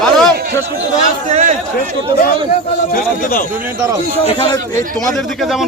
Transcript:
শেষ করতে দাও, শেষ করতে দাও, শেষ করতে দাও। 2 মিনিট দাঁড়াও। এখানে এই তোমাদের দিকে যেমন।